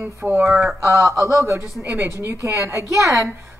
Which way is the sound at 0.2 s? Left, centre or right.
Right.